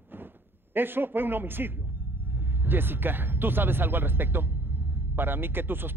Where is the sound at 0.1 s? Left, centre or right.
Right.